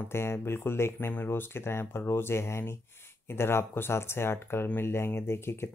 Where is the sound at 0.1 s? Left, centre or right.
Left.